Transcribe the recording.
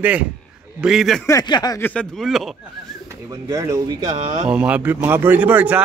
Hindi. Breeder na ikakarga sa dulo. Ewan girl, uwi ka ha. Oh, mga birdie birds ha.